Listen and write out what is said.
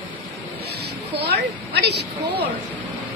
Core? What is core?